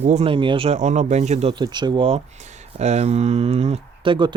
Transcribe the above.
Głównej mierze ono będzie dotyczyło tego.